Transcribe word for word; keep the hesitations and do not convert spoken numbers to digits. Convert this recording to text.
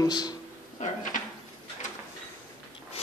All right.